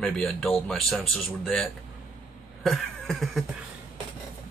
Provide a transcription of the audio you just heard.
Maybe I dulled my senses with that.